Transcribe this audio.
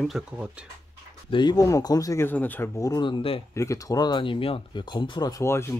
될 것 같아요. 네이버만 검색해서는 잘 모르는데 이렇게 돌아다니면 건프라 좋아하시는